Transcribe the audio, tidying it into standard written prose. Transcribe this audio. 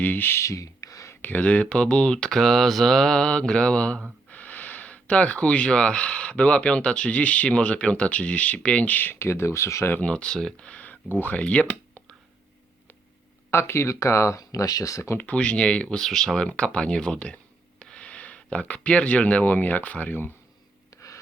Kiedy pobudka zagrała. Tak, kuźwa, była 5:30, może 5:35, kiedy usłyszałem w nocy głuche jeb. A kilkanaście sekund później usłyszałem kapanie wody. Tak, pierdzielnęło mi akwarium.